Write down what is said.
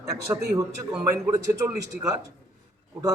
একসাথেই হচ্ছে, কম্বাইন করে 46টি কাজ। ওটা।